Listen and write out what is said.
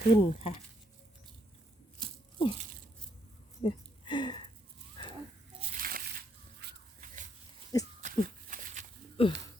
ขึ้นค่ะ